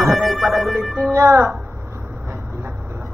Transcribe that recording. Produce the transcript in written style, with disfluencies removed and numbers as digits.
Daripada gelitingnya.